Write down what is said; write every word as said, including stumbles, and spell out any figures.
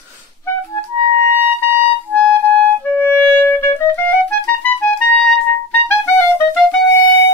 (no speech)